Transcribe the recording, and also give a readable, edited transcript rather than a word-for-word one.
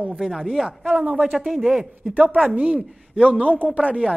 alvenaria, ela não vai te atender. Então, para mim, eu não compraria.